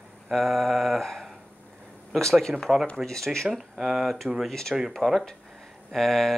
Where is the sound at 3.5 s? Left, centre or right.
Centre.